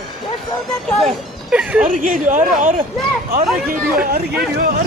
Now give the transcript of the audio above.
Ve solda kal. Arı geliyor, arı, arı. Arı geliyor, arı geliyor, arı.